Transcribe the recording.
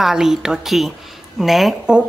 Palito aqui, né? Ou